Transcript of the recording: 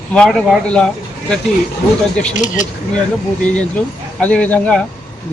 వార్డుల ప్రతి బూత్ అధ్యక్షులు, బూత్ కన్వీనర్లు, బూత్ ఏజెంట్లు, అదేవిధంగా.